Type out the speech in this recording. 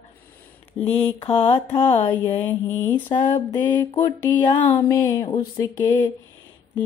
लिखा था यही शब्द कुटिया में उसके।